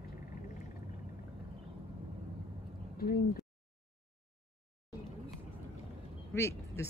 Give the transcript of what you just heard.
Green. Read the